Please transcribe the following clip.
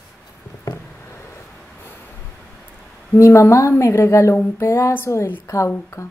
Mi mamá me regaló un pedazo del Cauca.